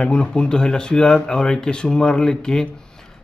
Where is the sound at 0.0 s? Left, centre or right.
Left.